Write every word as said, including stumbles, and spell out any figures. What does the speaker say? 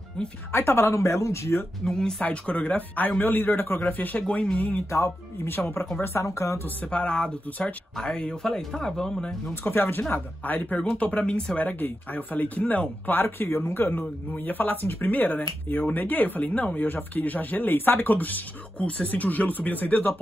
Enfim. Aí tava lá num belo um dia, num ensaio de coreografia. Aí o meu líder da coreografia chegou em mim e tal, e me chamou pra conversar num canto, separado, tudo certo. Aí eu falei: "Tá, vamos, né?" Não desconfiava de nada. Aí ele perguntou pra mim se eu era gay. Aí eu falei que não. Claro que eu nunca, não, não ia falar assim de primeira, né? Eu neguei, eu falei não, e eu já fiquei, já gelei. Sabe quando você sente o gelo subindo assim desde a